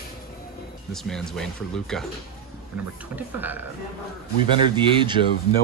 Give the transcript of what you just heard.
This man's waiting for Luka for number 25. We've entered the age of no